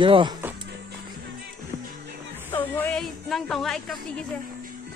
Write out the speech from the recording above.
ꯇꯧꯔꯣꯏ, ꯑꯩ ꯅꯪ ꯇꯧꯉ ꯑꯩ ꯀꯞꯄꯤꯒꯦꯁꯦ꯫